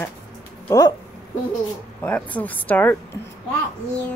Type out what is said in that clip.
Oh, well, that's a start. Got you.